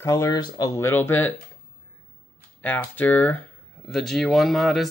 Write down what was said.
colors a little bit after the G1 mod is